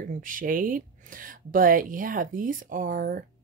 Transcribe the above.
Shade. But yeah, these are